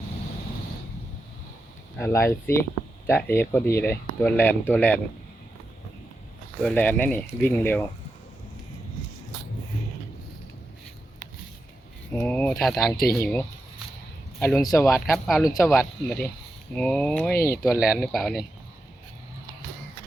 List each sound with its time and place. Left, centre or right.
2.0 s speech: centre
6.6 s speech: centre
12.1 s speech: centre
14.8 s speech: centre
17.3 s speech: left
17.6 s speech: centre